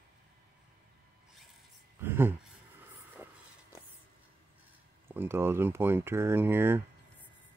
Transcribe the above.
1,000 point turn here.